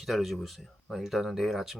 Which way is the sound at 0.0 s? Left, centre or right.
Centre.